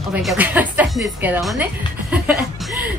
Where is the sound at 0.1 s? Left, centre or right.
Centre.